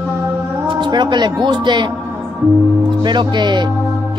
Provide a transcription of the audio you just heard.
Espero que les guste. Espero que